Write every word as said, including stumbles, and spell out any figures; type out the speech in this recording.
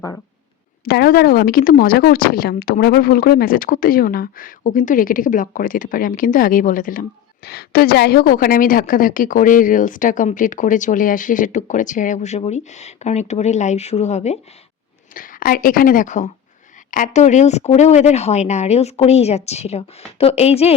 পারো। দাঁড়াও দাঁড়াও, আমি কিন্তু মজা করছিলাম, তোমরা আবার ভুল করে মেসেজ করতে যেও না, ও কিন্তু রেগে টেগে ব্লক করে দিতে পারে, আমি কিন্তু আগেই বলে দিলাম। তো যাই হোক, ওখানে আমি ধাক্কাধাক্কি করে রিলসটা কমপ্লিট করে চলে আসি, এসে টুক করে চেয়ারে বসে পড়ি, কারণ একটু পরে লাইভ শুরু হবে। আর এখানে দেখো, এত রিলস করেও এদের হয় না, রিলস করেই যাচ্ছিল। তো এই যে।